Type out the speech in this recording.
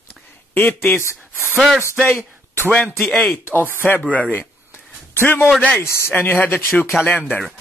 It is Thursday, 28th of February. 2 more days and you have the true calendar.